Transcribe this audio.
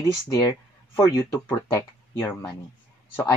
It is there for you to protect your money. So I